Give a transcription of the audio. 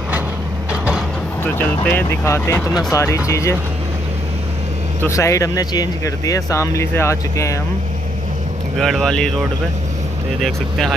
तो चलते हैं, दिखाते हैं तुम्हें सारी चीज़ें। तो साइड हमने चेंज कर दी है, शामली से आ चुके हैं हम गढ़वाली रोड पे। तो ये देख सकते हैं।